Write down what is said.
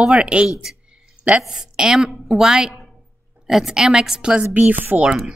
Over 8. That's mx plus b form.